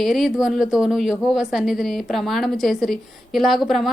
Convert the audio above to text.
భేరీధ్వనులతోనూ యెహోవా సన్నిధిని ప్రమాణము చేసిరి. ఇలాగు.